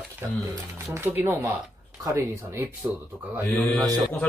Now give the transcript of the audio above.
来たっていう、その時の、まあ、カレリンさんのエピソードとかがいろんな人。